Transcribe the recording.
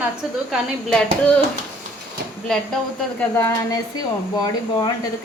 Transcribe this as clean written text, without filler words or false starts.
నచ్చదు, కానీ బ్లడ్ అవుతుంది కదా అనేసి బాడీ బాగుంటుంది.